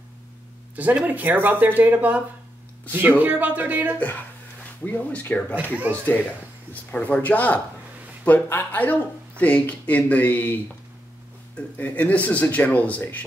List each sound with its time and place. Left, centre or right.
0.7 s speech: right
4.8 s speech: left
5.9 s speech: centre
6.7 s speech: centre